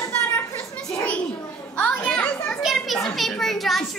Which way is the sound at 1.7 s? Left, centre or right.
Centre.